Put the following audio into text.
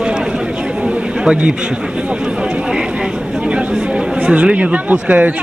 Погибших. К сожалению, тут пускают.